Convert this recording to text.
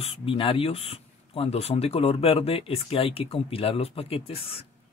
Binarios, cuando son de color verde es que hay que compilar los paquetes.